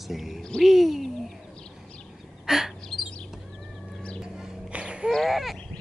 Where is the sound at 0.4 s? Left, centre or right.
Centre.